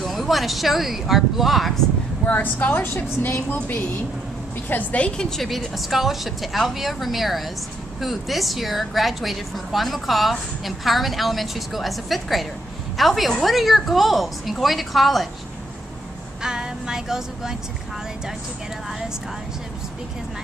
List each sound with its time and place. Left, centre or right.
0.0 s a woman's voice: centre
2.2 s a woman's voice: left
3.5 s a woman's voice: left
5.2 s a woman's voice: centre
16.4 s music: centre